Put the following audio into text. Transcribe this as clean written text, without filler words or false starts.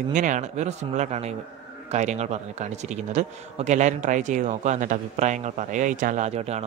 ഇങ്ങനെയാണ്, വെറും സിമ്പിളായിട്ടാണ് ഈ കാര്യങ്ങൾ പറഞ്ഞ് കാണിച്ചിരിക്കുന്നത്. ഓക്കെ, എല്ലാവരും ട്രൈ ചെയ്ത് നോക്കുക, എന്നിട്ട് അഭിപ്രായങ്ങൾ പറയുക. ഈ ചാനൽ ആദ്യമായിട്ട് കാണുക.